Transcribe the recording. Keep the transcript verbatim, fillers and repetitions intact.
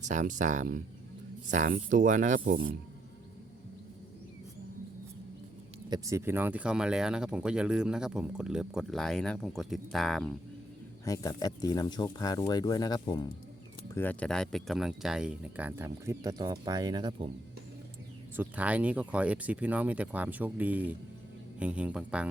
สาม สาม สามตัวนะครับผม FC พี่น้องที่เข้ามาแล้วนะครับผมก็อย่าลืมนะครับผมกด love กดไลค์นะครับผมกดติดตาม ให้กับแอดตีนำโชคพารวยด้วยนะครับผมเพื่อจะได้เป็นกำลังใจในการทำคลิปต่อๆไปนะครับผม สุดท้ายนี้ก็ขอ FC พี่น้องมีแต่ความโชคดี เฮงๆ ปังๆ